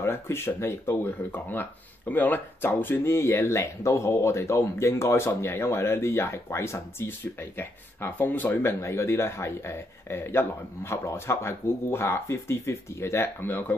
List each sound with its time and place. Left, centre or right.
0.0 s speech: left